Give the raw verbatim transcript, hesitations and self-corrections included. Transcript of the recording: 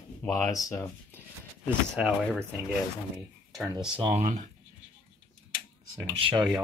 wise. So this is how everything is. Let me turn this on so I can show you.